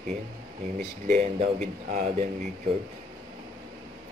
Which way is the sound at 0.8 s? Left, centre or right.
Right.